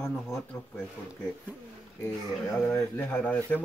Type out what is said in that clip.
A nosotros, pues, porque les agradecemos.